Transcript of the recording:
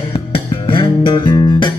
(no speech)